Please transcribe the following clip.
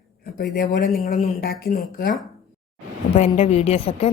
അപ്പോൾ ഇതേപോലെ നിങ്ങളൊന്ന് ഉണ്ടാക്കി നോക്കുക. അപ്പോൾ എൻ്റെ വീഡിയോസൊക്കെ.